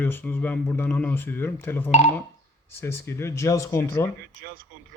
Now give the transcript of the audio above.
Görüyorsunuz, ben buradan anons ediyorum. Telefonumdan ses geliyor. Cihaz kontrol.